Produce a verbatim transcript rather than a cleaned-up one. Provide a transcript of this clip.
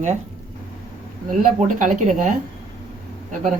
நல்லா போட்டு கலக்கிடுங்க. பாருங்க.